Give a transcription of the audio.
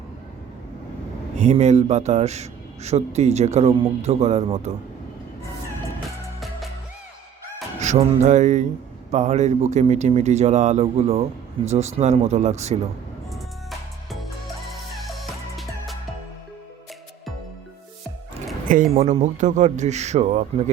হিমেল বাতাস সত্যিই যে কারো মুগ্ধ করার মতো। সন্ধ্যায় পাহাড়ের বুকে মিটিমিটি জ্বলা আলোগুলো জ্যোৎস্নার মতো লাগছিল। এই মনোমুগ্ধকর দৃশ্য আপনাকে।